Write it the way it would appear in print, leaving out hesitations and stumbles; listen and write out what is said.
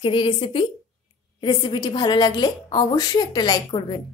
এই রেসিপিটি ভালো লাগলে অবশ্যই একটা লাইক করবেন।